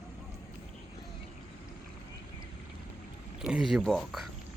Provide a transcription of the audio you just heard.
এই যে বক।